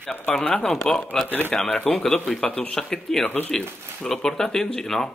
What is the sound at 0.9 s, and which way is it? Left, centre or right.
Speech, centre.